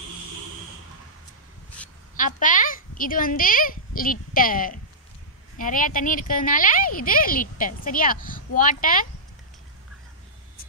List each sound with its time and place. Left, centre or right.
2.1 s speech: left